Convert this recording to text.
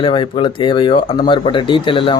வாய்ப்புகள் தேவையோ அந்த மாதிரிப்பட்ட டீட்டெயில் எல்லாம்.